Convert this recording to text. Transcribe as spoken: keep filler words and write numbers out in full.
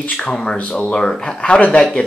Beachcombers Alert. How did that get